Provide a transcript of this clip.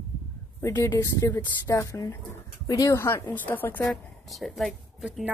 We do do stupid stuff, and we do hunt and stuff like that, so, like with